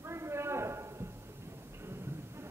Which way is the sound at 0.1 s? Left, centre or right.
Right.